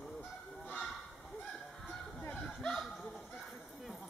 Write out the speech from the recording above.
Да, почему-то было так красиво.